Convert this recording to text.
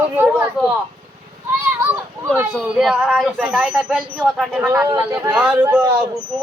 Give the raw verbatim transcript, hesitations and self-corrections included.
বেটা এটা বেল কি কথা টেকা না দিবার। না রে বাবু।